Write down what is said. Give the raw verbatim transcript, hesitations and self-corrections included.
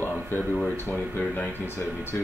On February twenty-third, nineteen seventy-two.